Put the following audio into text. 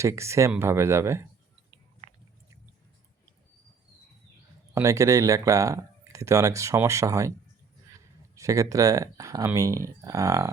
ঠিক সেমভাবে যাবে। অনেকের এই লেকড়া দিতে অনেক সমস্যা হয়, সেক্ষেত্রে আমি।